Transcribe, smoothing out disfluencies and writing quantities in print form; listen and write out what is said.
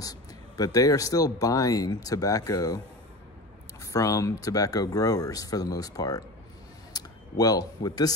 But they are still buying tobacco from tobacco growers for the most part. Well, with this